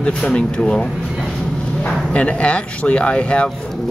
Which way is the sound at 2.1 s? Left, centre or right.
Left.